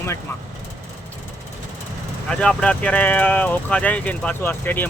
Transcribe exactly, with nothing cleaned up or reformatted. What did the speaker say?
કોમેન્ટમાં. આજે આપણે અત્યારે ઓખા જઈએ છીએ ને પાછું આ સ્ટેડિયમ.